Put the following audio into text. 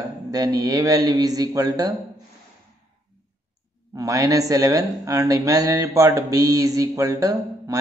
Then A value is equal to minus 11 and imaginary part B is equal to